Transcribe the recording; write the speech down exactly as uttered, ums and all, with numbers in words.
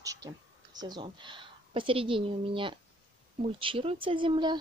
Сезон. Посередине у меня мульчируется земля.